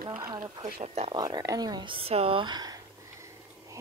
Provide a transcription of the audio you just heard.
Know how to push up that water. Anyway, so.